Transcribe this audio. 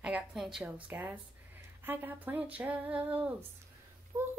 I got plant shelves, guys. I got plant shelves. Woohoo.